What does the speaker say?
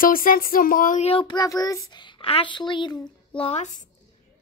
So since the Mario Brothers actually lost,